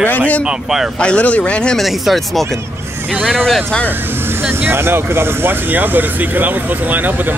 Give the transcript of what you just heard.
Ran him. On fire, fire. I literally ran him, and then he started smoking. He ran over that tire. I know, because I was watching you all go to see, because I was supposed to line up with him.